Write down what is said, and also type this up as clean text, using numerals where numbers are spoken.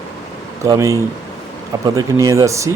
তো আমি আপনাদেরকে নিয়ে যাচ্ছি।